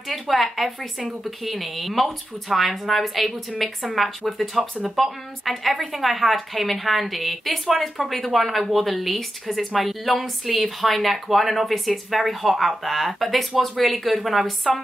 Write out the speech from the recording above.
I did wear every single bikini multiple times, and I was able to mix and match with the tops and the bottoms, and everything I had came in handy. This one is probably the one I wore the least because it's my long sleeve high neck one, and obviously it's very hot out there, but this was really good when I was